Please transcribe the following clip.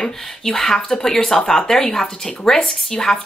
You have to put yourself out there. You have to take risks. You have